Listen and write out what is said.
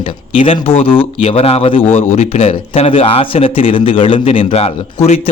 இதன்போது எவராவது ஓர் உறுப்பினர் தனது ஆசனத்தில் இருந்து எழுந்து நின்றால் குறித்த